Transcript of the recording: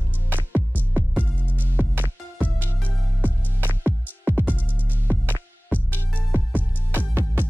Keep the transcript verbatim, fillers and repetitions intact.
(no speech)